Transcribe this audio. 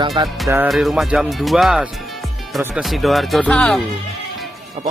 Berangkat dari rumah jam 2, terus ke Sidoarjo dulu. Apa?